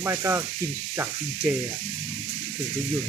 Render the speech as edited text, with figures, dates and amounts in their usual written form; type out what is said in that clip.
ไม่ก็กินหลังกินเจอะ ถึงจะหยุด